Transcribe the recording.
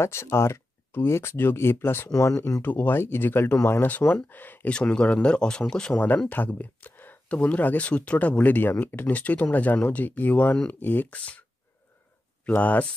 আর 2x যোগ a plus 1 into y is equal to -1, এই সমীকরণদ্বয়ের অসংখ্য সমাধান থাকবে। তো বন্ধুরা, আগে সূত্রটা বলে দিই আমি, এটা নিশ্চয়ই তোমরা জানো যে a1x plus